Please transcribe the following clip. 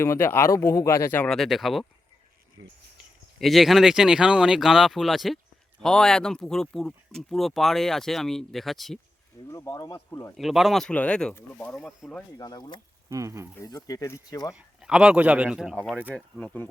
এর মধ্যে আরও বহু গাছ আছে, আপনাদের দেখাবো। এই যে এখানে দেখছেন, এখানেও অনেক গাঁদা ফুল আছে। হয় একদম পুরো পুরো পাড়ে আছে, আমি দেখাচ্ছি। এগুলো 12 মাস ফুল হয়। এগুলো 12 মাস ফুল হয়, তাই তো? এগুলো 12 মাস ফুল হয় এই গাঁদাগুলো। হুম হুম। এই যে কেটে দিচ্ছি এবার। আবার গজাবে নতুন। আবার একে নতুন।